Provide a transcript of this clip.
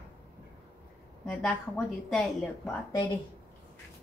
Người ta không có chữ T, lược bỏ T đi.